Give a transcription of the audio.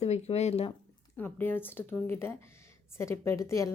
வைக்கவே இல்லை, அப்படியே வச்சுட்டு தூங்கிட்டேன். சரி, இப்போ எடுத்து எல்லாம்.